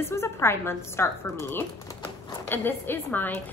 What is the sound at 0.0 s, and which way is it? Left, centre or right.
Speech, centre.